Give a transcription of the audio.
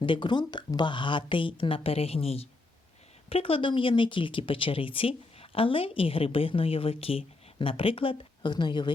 де ґрунт багатий на перегній. Прикладом є не тільки печериці, але і гриби-гнойовики, наприклад, гнойовик.